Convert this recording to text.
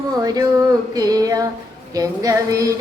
ഒരുക്കിയ രംഗവീര.